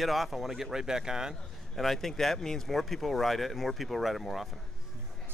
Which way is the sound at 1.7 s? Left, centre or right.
Centre.